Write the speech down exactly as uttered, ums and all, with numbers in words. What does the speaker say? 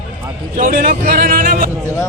जेवढे नको करा नाना.